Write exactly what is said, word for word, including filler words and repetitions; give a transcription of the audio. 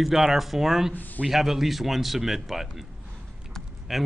Got our form, we have at least one submit button. And